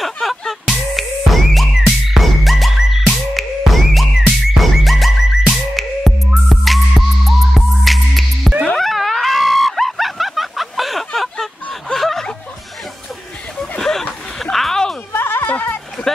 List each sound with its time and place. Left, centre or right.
0.0 s music: centre
8.7 s a sound: centre
11.9 s snicker: centre
13.6 s a sound: centre
14.4 s music: centre
15.1 s music: left